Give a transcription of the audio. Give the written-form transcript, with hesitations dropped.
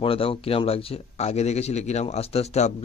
পরে দেখো কিরাম লাগছে, আগে দেখেছিলে কিরাম, আস্তে আস্তে।